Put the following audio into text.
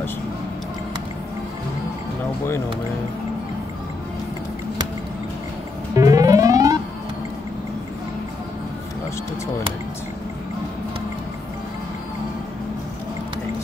No bueno, man. Flush the toilet.